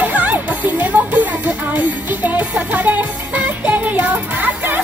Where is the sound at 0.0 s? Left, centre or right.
Right.